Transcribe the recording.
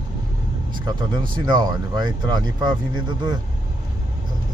Esse cara tá dando sinal, ele vai entrar ali para a avenida do.